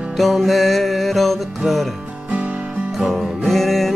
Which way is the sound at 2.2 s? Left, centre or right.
Right.